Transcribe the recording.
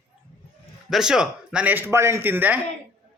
ದರ್ಶು, ನಾನು ಎಷ್ಟು ಬಾಳೆಹಣ್ಣು ತಿಂದೆ?